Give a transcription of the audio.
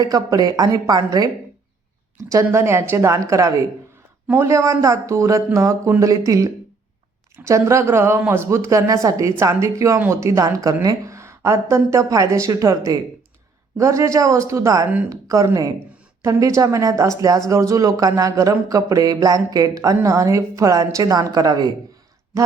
कपडे आणि पांढरे चंदन याचे दान करावे. मौल्यवान धातू, रत्न, कुंडलीतील चंद्रग्रह मजबूत करण्यासाठी चांदी किंवा मोती दान करणे अत्यंत फायदेशीर ठरते. गरजेच्या वस्तू दान करणे. थंडीच्या महिन्यात असल्यास गरजू लोकांना गरम कपडे, ब्लँकेट, अन्न आणि फळांचे दान करावे.